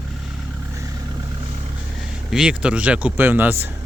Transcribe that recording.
Віктор вже купив нас.